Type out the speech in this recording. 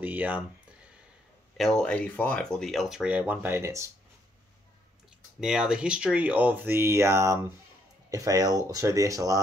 The L85 or the L3A1 bayonets. Now, the history of the FAL, so the SLR.